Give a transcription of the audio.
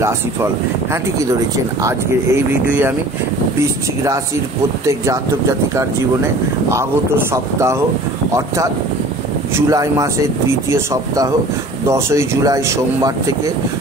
রাশিফল। হ্যাঁ, ঠিকই ধরেছেন। আজকের এই ভিডিওয়ে আমি বৃশ্চিক রাশির প্রত্যেক জাতক জাতিকার জীবনে আগত সপ্তাহ অর্থাৎ জুলাই মাসের দ্বিতীয় সপ্তাহ 10ই জুলাই সোমবার থেকে